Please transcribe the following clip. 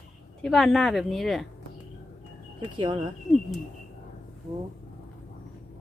ที่บ้านหน้าแบบนี้เลย เขียวๆเหรอ โอ้